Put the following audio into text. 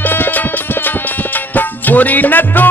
गोरी न तू।